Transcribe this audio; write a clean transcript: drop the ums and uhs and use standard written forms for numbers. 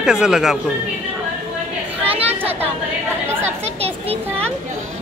कैसा लगा आपको? खाना अच्छा था, वहाँ पे सबसे टेस्टी था।